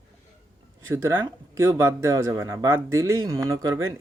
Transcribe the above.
সুতরাং কেউ বাদ দেওয়া যাবে না, বাদ দিলেই মনে করবেন।